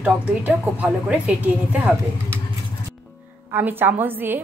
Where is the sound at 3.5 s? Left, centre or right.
Right.